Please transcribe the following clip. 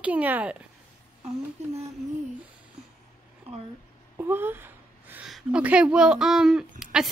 Looking at? I'm looking at me. Art. What? Okay, well, I